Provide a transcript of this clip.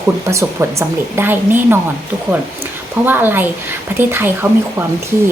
คุณประสบผลสำเร็จได้แน่นอนทุกคน เพราะว่าอะไรประเทศไทยเขามีความที่